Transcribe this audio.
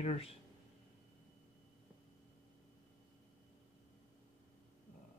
Meters.